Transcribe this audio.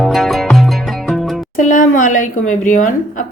আসসালামু আলাইকুম এভরিওয়ান।